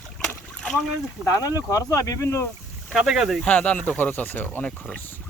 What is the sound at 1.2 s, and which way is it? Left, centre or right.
Speech, left.